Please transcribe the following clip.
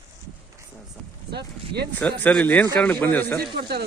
Sir, ಇಲ್ಲಿ ಏನು ಕಾರಣಕ್ಕೆ ಬಂದಿರ ಸರ್?